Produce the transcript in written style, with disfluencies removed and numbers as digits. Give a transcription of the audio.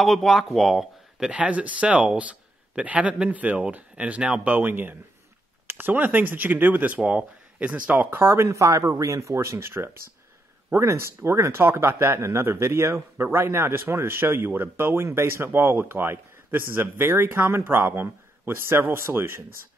Hollowblock wall that has its cells that haven't been filled and is now bowing in. So one of the things that you can do with this wall is install carbon fiber reinforcing strips. We're gonna talk about that in another video, but right now I just wanted to show you what a bowing basement wall looked like. This is a very common problem with several solutions.